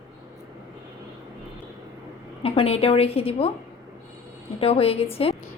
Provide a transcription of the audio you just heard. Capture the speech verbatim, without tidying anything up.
এখন এটাও রেখে দিব, এটাও হয়ে গেছে।